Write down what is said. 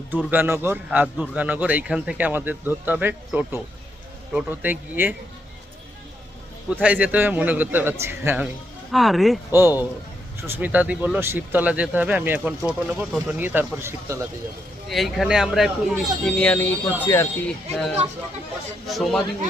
দুর্গানগর। আর দুর্গানগর এইখান থেকে আমাদের ধরতে হবে টোটো। টোটোতে গিয়ে কোথায় যেতে হবে মনে করতে পারছি না আমি। আরে ও সুস্মিতা দি বললো শিবতলা যেতে হবে। আমি এখন টোটো নেবো, টোটো নিয়ে তারপরে শিবতলাতে যাব। এইখানে আমরা একটু মিষ্টি নিয়ে নিয়ে করছি আর কি। সমাধি।